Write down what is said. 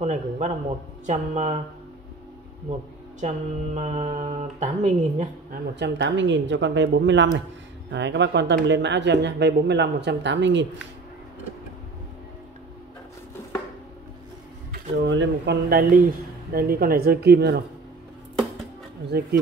Con này cũng bắt là 180.000 nhá. Đấy, 180.000 cho con V45 này. Đấy, các bác quan tâm lên mã cho em nhé. V45 180.000. Rồi lên một con Daily. Daily con này rơi kim ra rồi. Rơi kim.